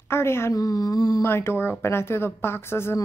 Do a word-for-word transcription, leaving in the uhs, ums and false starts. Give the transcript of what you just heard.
I already had my door open. I threw the boxes in